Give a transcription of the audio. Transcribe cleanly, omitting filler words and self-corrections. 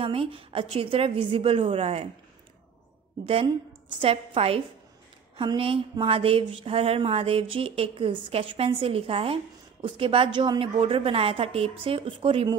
हमें अच्छी तरह विजिबल हो रहा है। Then step 5, हमने महादेव, हर हर महादेव जी एक स्केच पेन से लिखा है। उसके बाद जो हमने बॉर्डर बनाया था टेप से उसको रिमूव।